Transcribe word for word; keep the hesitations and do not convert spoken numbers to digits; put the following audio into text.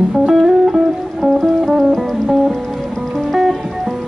(no speech)